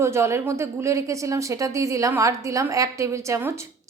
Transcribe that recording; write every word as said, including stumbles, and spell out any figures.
জলের মধ্যে গুলে রেখেছিলাম সেটা দিয়ে দিলাম, আর দিলাম এক টেবিল চামচ।